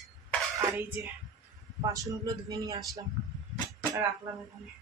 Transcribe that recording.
আর এই যে বাসনগুলো ধুয়ে নিয়ে আসলাম, রাখলাম এখানে।